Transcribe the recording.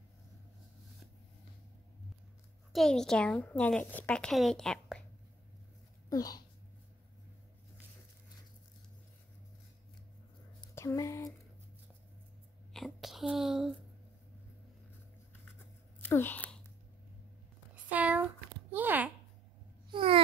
There we go. Now let's buckle it up. Come on. Okay. So, yeah.